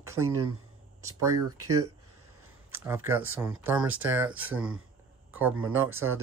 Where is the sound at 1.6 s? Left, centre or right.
Right.